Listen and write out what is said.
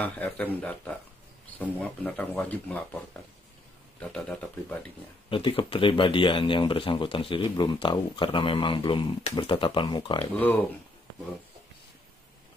RT mendata. Semua pendatang wajib melaporkan data-data pribadinya. Berarti kepribadian yang bersangkutan sendiri belum tahu karena memang belum bertatapan muka ya, Pak? Belum, belum.